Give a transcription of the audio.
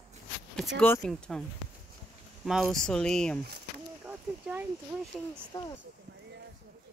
It's Gothington Mausoleum. Can we go to giant wishing star?